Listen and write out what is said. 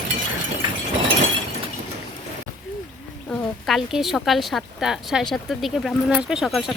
ও, কালকে সকাল 7টা 7:30টার দিকে ব্রাহ্মণ আসবে, সকাল সকাল।